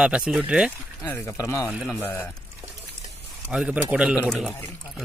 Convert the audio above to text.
பிசைஞ்சு விட்டுரு. அதுக்கப்புறமா வந்து நம்ம அதுக்கப்புறம் குடலில் போட்டுக்கலாம்.